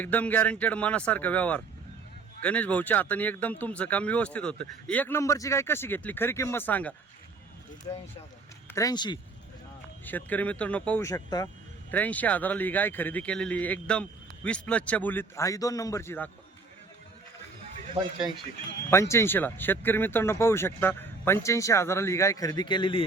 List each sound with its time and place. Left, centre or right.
0.0 s a man's voice: centre
7.9 s speech: left
10.1 s a man's voice: centre
18.9 s a man's voice: centre